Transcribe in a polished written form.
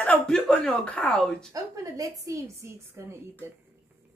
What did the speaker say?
Gonna puke on your couch. Open it. Let's see if Zeke's gonna eat it.